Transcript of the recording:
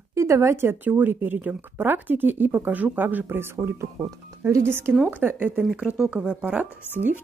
И давайте от теории перейдем к практике и покажу, как же происходит уход. Lady Skin Octa – это микротоковый аппарат с.